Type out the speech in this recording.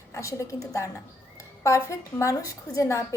আসলে কিন্তু তা না। পারফেক্ট মানুষ খুঁজে না।